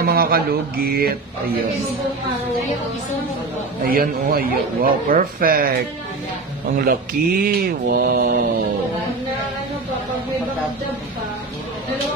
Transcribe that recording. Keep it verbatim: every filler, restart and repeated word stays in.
Mga kalugit. Ayan. Ayan, oh, ayan. Wow, perfect. Ang laki. Wow.